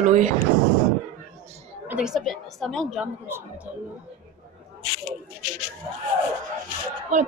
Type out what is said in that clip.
Lui. Vedete che sta viaggiando con suo fratello. Vuole.